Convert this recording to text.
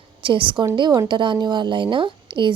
చేసుకోండి. వంట రాని వాళ్ళైనా.